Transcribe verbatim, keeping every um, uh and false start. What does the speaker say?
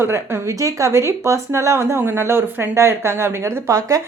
சொல்கிறேன், விஜய் காவேரி பர்சனலாக வந்து அவங்க நல்ல ஒரு ஃப்ரெண்டாக இருக்காங்க அப்படிங்கிறது பார்க்க.